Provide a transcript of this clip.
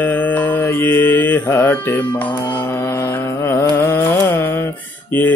ये हाटेमा।